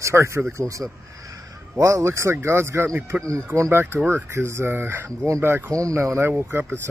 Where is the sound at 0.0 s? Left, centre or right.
Right.